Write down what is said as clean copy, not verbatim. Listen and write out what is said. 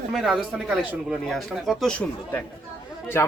আমি রাজস্থানি কালেকশনগুলো নিয়ে আসলাম, কত সুন্দর দেখেন।